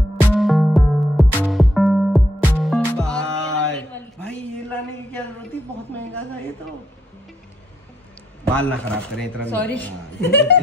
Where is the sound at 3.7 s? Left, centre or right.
Centre.